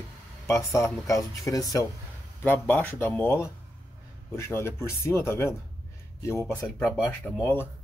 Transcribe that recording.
Passar, no caso, o diferencial para baixo da mola. O original ele é por cima, tá vendo? E eu vou passar ele para baixo da mola.